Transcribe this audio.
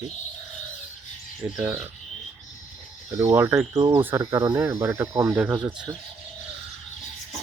এটা ওয়ালটা একটু উঁচার কারণে বাড়িটা কম দেখা যাচ্ছে।